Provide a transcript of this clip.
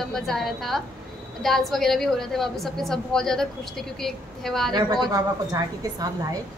मज़ा आया था, डांस वगैरह भी हो रहा था वहाँ पे, सबके सब बहुत ज़्यादा खुश थे क्योंकि एक त्यौहार है। गणपति बाबा को झांकी के साथ लाए।